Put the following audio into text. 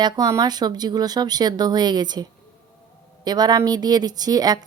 দেখো আমার সবজিগুলো সব সেদ্ধ হয়ে গেছে। এবার আমি দিয়ে দিচ্ছি 1